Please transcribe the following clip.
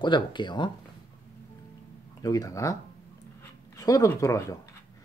꽂아 볼게요. 여기다가 손으로도 돌아가죠.